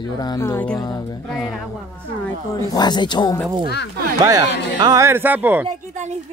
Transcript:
Llorando. Ay, pobre. Voy a hacer show, me voy. Vaya, vamos a ver, sapo. Le quitan.